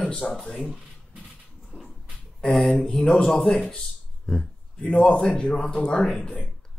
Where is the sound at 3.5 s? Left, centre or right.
Left.